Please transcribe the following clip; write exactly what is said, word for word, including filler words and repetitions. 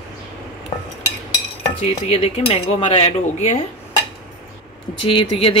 जी। तो ये देखिए मैंगो हमारा ऐड हो गया है जी। तो ये।